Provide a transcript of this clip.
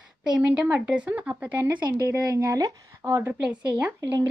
പേയ്മെൻറ്റും അഡ്രസ്സും അപ്പോൾ തന്നെ സെൻഡ് ചെയ്ത് കഴിഞ്ഞാൽ ഓർഡർ പ്ലേസ് ചെയ്യാം. ഇല്ലെങ്കിൽ.